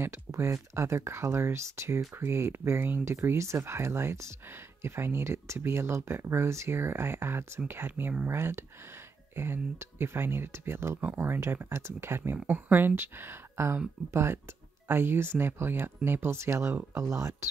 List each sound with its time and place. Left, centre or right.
0.0 s speech: right